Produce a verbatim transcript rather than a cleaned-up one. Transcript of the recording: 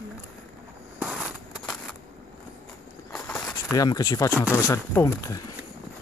Speriamo che ci facciano attraversare il ponte.